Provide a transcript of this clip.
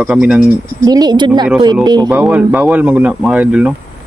Kami ng Dili jud na pwede. numero sa loto. Bawal, bawal man gud na, mga idol, no.